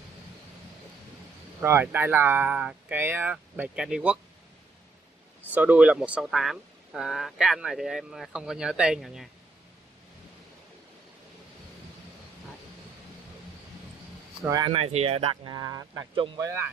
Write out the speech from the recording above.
Rồi đây là cái bệt Candy Quốc, số đuôi là 168. Cái anh này thì em không có nhớ tên rồi nha. Rồi anh này thì đặt chung với lại.